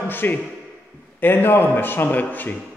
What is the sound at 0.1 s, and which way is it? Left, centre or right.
A man's voice, left.